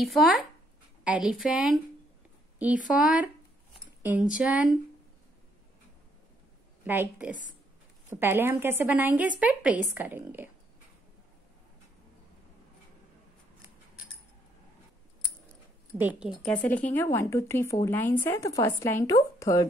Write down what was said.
E for elephant, E for engine, like this. तो पहले हम कैसे बनाएंगे, इस पर ट्रेस करेंगे। देखिए कैसे लिखेंगे, 1 2 3 4 लाइन्स है, तो first line to third.